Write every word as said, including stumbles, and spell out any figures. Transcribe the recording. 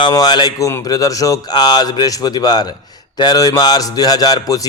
আসসালামু আলাইকুম প্রিয় দর্শক, আজ বৃহস্পতিবার তেরোই মার্চ দুই হাজার পঁচিশ।